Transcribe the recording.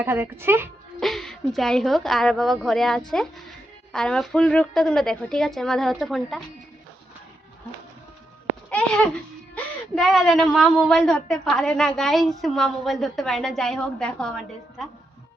দেখা যাচ্ছে। যাই হোক, আর বাবা ঘরে আছে। আর আমার ফুল রুকটা তোমরা দেখো, ঠিক আছে? মা ধরো তো ফোনটা। দেখা যায় না, মা মোবাইল ধরতে পারে না গাইস, মা মোবাইল ধরতে পারে না। যাই হোক, দেখো আমার ড্রেসটা।